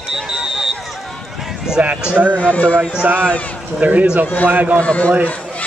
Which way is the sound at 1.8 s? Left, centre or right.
Right.